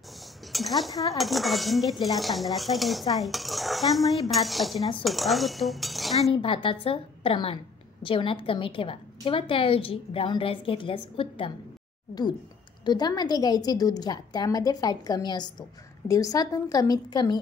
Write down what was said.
भात हा आधी भाजून घेतलेला तांदळाचा घ्यायचा आहे, त्यामुळे भात पचनास सोपा होतो आणि भाताचं प्रमाण जेवणात कमी ठेवा किंवा त्याऐवजी ब्राऊन राईस घेतल्यास उत्तम. दूध. दुधामध्ये गाईचे दूध घ्या, त्यामध्ये फॅट कमी असतो. दिवसातून कमीत कमी.